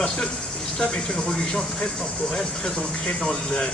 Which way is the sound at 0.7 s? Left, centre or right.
Centre.